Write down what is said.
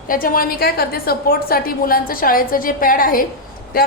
त्याच्यामुळे मी काय करते, सपोर्टसाठी मुलांचं शाळेचं जे पॅड आहे त्या.